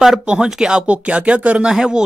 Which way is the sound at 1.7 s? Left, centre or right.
Centre.